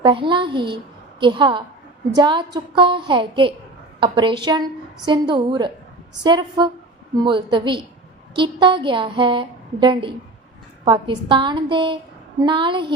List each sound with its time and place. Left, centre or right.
0.0 s a woman's voice: right